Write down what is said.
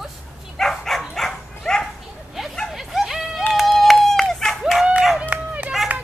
Yes, yes, yes! Woo!